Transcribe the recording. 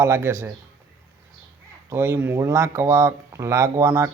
લાગે છે. તો એ મૂળના કવા લાગવાના.